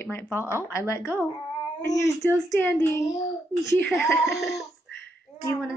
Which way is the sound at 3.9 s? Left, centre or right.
Centre.